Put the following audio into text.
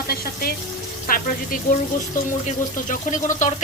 সাথে, তারপরে যদি গরুর গোস্ত, মুরগির গোস্ত, যখনই কোনো তরকারি।